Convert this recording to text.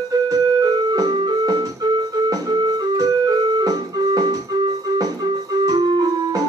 (no speech)